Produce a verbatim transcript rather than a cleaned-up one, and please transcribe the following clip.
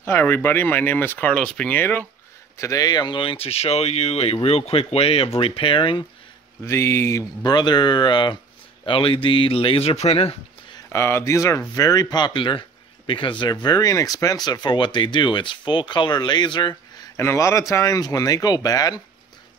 Hi everybody, my name is Carlos Piñeiro. Today I'm going to show you a real quick way of repairing the Brother uh, L E D laser printer. Uh, these are very popular because they're very inexpensive for what they do. It's full color laser, and a lot of times when they go bad,